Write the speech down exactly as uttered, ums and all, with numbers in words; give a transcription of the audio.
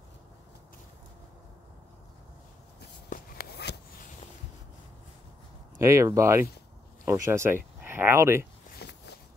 Hey everybody, or should I say howdy.